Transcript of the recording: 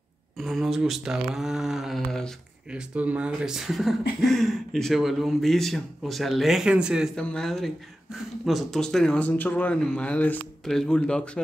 No nos gustaba estos madres. Y se vuelve un vicio. O sea, aléjense de esta madre. Nosotros teníamos un chorro de animales, tres bulldogs.